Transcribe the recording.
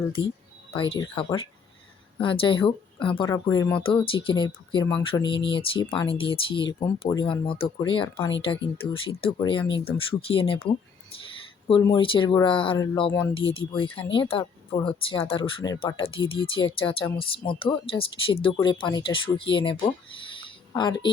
Healthy বাইরের খাবার। যাই হোক, বরাবরের মতো চিকেনের বুকের মাংস নিয়ে নিয়েছি, পানি দিয়েছি এরকম পরিমাণ মতো করে। আর পানিটা কিন্তু সিদ্ধ করে আমি একদম শুকিয়ে নেব। গোলমরিচের গুঁড়া আর লবণ দিয়ে দিব এখানে। তারপর হচ্ছে আদা রসুনের বাটা দিয়ে দিয়েছি 1 চা চামচ মতো। জাস্ট সিদ্ধ করে পানিটা শুকিয়ে নেব। আর